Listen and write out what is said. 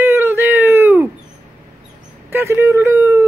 Doodle-doo! Cock-a-doodle-doo!